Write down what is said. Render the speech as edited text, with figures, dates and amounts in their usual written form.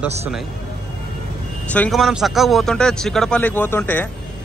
వస్తున్నాయి. సో ఇంకా మనం చక్కగా పోతుంటే చిక్కడపల్లికి పోతుంటే.